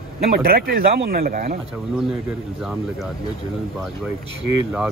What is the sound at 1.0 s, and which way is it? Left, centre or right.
Speech, right.